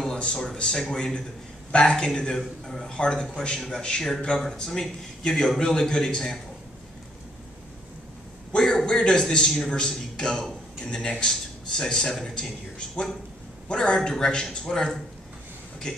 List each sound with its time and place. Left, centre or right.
0.1 s a man's voice: centre
8.5 s a man's voice: centre